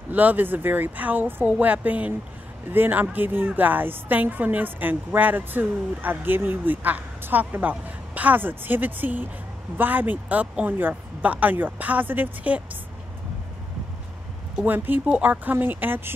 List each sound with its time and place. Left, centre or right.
0.1 s a woman's voice: right
14.6 s a woman's voice: right